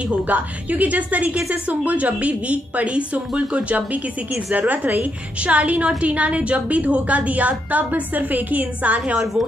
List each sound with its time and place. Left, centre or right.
0.1 s a woman's voice: right